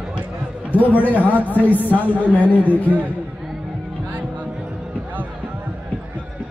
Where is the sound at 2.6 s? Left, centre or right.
Right.